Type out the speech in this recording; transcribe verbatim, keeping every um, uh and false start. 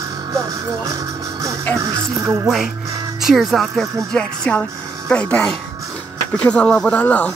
Love you all in every single way. Cheers out there from Jax Telly. Baby. Because I love what I love.